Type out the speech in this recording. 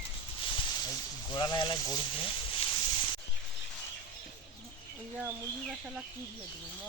গোড়ালা এলাই গরুর দিয়ে। মুরগি বাসালা কি দিয়ে দেবো?